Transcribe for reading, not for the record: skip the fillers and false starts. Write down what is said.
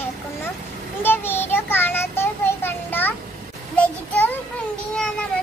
എന്റെ വീഡിയോ കാണാത്തവർ പോയി കണ്ടോ. വെജിറ്റബിൾ പ്രിന്റിംഗ് ആണ് നമ്മൾ.